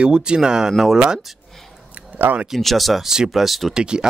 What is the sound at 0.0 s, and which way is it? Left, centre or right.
Speech, centre.